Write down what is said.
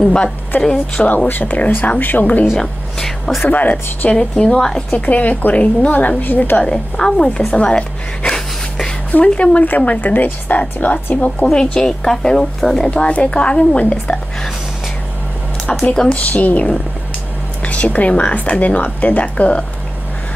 Bat 30 la ușă, trebuie să am și o grijă. O să vă arăt și ce retinol, ce creme cu retinol am și de toate. Am multe să vă arăt. Multe, multe, multe. Deci stați, luați-vă covrigei, cafeluță, de toate, că avem mult de stat. Aplicăm și crema asta de noapte, dacă